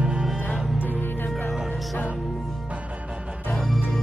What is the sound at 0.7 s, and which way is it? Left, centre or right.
Music, left.